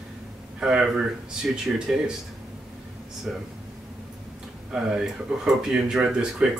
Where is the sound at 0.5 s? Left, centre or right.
Centre.